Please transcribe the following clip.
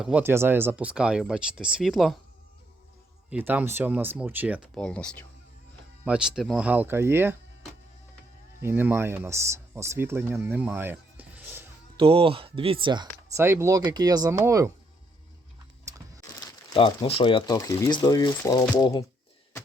Так, от я зараз запускаю, бачите, світло. І там все у нас мовчить повністю. Бачите, мигалка є. І немає у нас. Освітлення немає. То дивіться, цей блок, який я замовив. Так, ну що, я трохи віз довів, слава Богу.